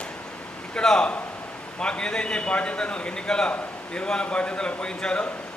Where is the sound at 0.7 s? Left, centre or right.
Centre.